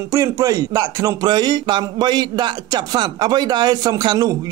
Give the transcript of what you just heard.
ព្រានព្រៃដាក់ក្នុងព្រៃដើម្បីដាក់ចាប់សត្វ។ អ្វីដែលសំខាន់នោះ